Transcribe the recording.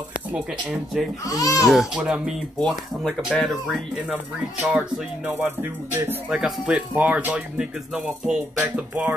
Smoking MJ, and you know what I mean, boy. I'm like a battery and I'm recharged, so you know I do this like I split bars. All you niggas know I pull back the bars.